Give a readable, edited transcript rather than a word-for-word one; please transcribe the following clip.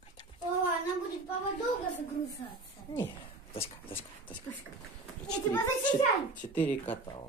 О, она будет, папа, долго загружаться. Не, Тоська, Тоська, Тоська. Я тебя защищаю. Четыре кота.